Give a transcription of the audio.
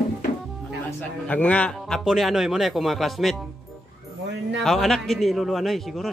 Ang mga apo ni Anoy mo na ako mga classmate. Aw, anak gid ni Lolo Anoy siguro.